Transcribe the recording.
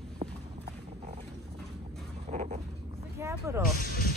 The Capitol.